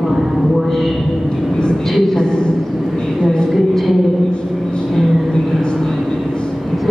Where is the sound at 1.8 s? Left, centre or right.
Centre.